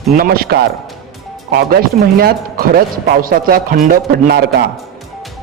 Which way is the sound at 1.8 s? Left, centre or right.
Right.